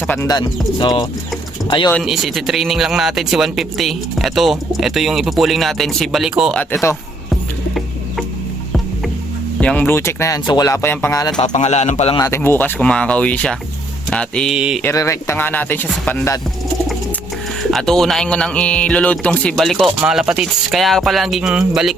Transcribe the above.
Pandan. So ayun is iti-training lang natin si 150. Ito yung ipupuling natin si Baliko at ito. Yung blue check na yan. So wala pa yung pangalan, papangalanan pa lang natin bukas kung makakauwi siya. At i-rekta nga natin siya sa Pandan. At uunahin ko nang iloload tong si Baliko, mga lapatits. Kaya pala naging balik.